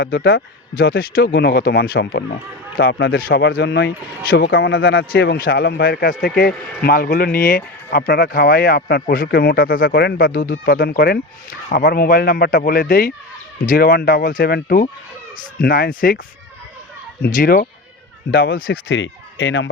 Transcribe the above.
খাদ্যটা যথেষ্ট গুণগত মানসম্পন্ন। তো আপনাদের সবার জন্যই শুভকামনা জানাচ্ছি এবং শাহ আলম ভাইয়ের কাছ থেকে মালগুলো নিয়ে আপনারা খাওয়াই আপনার পশুকে মোটা তাজা করেন বা দুধ উৎপাদন করেন। আবার মোবাইল নাম্বারটা বলে দেই, 01772960663 এই নাম্বার।